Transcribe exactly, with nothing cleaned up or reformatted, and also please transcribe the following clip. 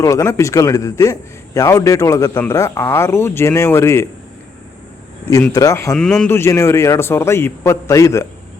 ಒಳಗನ physical ನಡೀತೈತಿ. ಯಾವ date ಒಳಗತ್ತಂದ್ರೆ ಆರು ಜನವರಿ ಇಂತ್ರ ಹನ್ನೊಂದು ಜನವರಿ ಎರಡು ಸಾವಿರದ ಇಪ್ಪತ್ತೈದು.